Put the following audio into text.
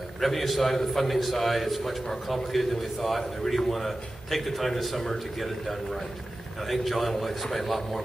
revenue side and the funding side. It's much more complicated than we thought, and we really want to take the time this summer to get it done right. And I think John will explain a lot more.